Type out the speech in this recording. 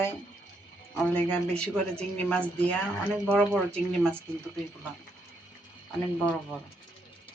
ওর লেগা বেশি করে চিংড়ি মাছ দিয়া, অনেক বড় বড় চিংড়ি মাছ কিন্তু এগুলো অনেক বড় বড়।